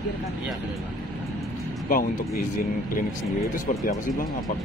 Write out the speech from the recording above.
Iya, sudah dilakukan. Bang, untuk izin klinik sendiri itu seperti apa sih, Bang? Apakah